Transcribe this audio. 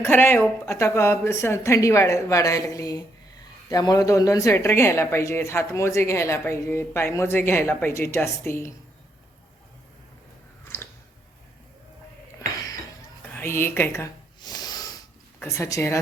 खरं आहे हो, आता थंडी वाढायला लागली, त्यामुळं दोन दोन स्वेटर घ्यायला पाहिजेत, हातमोजे घ्यायला पाहिजेत, पायमोजे घ्यायला पाहिजेत जास्ती. काय एक आहे का कसा चेहरा.